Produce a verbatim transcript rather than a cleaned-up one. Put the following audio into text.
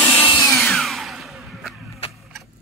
(no speech)